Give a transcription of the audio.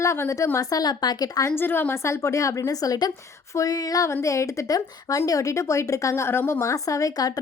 வந்துட்டு மசாலா பாக்கெட் 5 ரூபா மசால் பொடி அப்படின்னு சொல்லிட்டு ஃபுல்லாக வந்து எடுத்துட்டு வண்டி ஓட்டிட்டு போயிட்டு இருக்காங்க. ரொம்ப மாசாவே காட்டுறாங்க.